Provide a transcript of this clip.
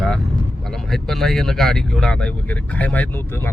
मला माहित पण नाही ना गाडी घेऊन आलाय वगैरे, काय माहित नव्हतं मला.